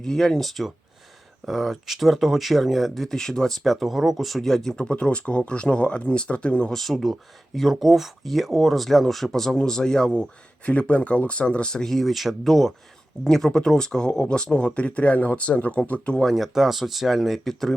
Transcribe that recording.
Діяльністю. 4 червня 2025 року суддя Дніпропетровського окружного адміністративного суду Юрков ЄО, розглянувши позовну заяву Філіпенка Олександра Сергійовича до Дніпропетровського обласного територіального центру комплектування та соціальної підтримки.